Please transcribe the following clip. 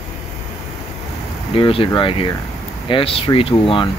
There's it right here. S321.